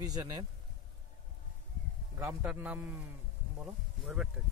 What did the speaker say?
ডিভিশনের গ্রামটার নাম বলো।